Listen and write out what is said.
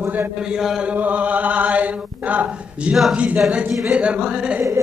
جنا في دردکی به درمان.